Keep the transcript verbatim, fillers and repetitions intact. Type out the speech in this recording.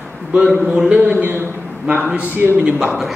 Bermulanya manusia menyembah berhala.